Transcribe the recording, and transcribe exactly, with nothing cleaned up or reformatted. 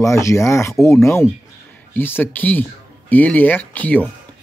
Lajear ou não, isso aqui, ele é aqui, ó.